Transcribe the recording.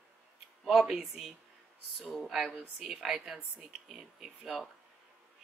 More busy, so I will see if I can sneak in a vlog.